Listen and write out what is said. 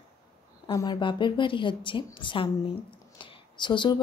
আমার বাপের বাড়ি হচ্ছে সামনে, শ্বশুর।